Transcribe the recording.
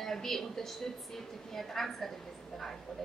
Wie unterstützt Sie Technia Transcat in diesem Bereich oder